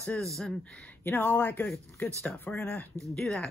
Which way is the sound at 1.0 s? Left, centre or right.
Left.